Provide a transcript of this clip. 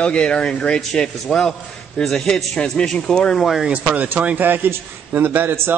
Tailgate are in great shape as well. There's a hitch, transmission cooler, and wiring as part of the towing package. And then the bed itself.